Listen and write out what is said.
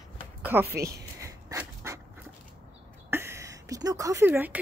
Coffee. With no coffee record.